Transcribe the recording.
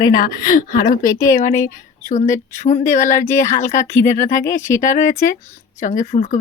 না, আরও পেটে মানে সন্ধেবেলার যে হালকা খিদেটা থাকে সেটা রয়েছে, সঙ্গে ফুলকপি।